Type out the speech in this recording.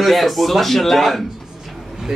Their It's supposed to be social life. done.